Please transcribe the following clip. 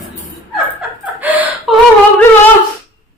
ও বাপরে বাপ।